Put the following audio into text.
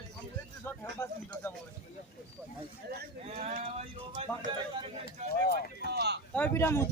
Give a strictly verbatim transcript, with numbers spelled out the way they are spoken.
ওই।